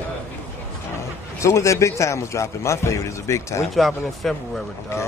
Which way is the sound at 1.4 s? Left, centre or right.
Left.